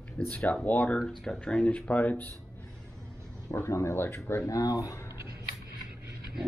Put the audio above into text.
It's got water, it's got drainage pipes. Working on the electric right now.